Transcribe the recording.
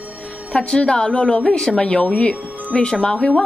他知道洛洛为什么犹豫，为什么会忘。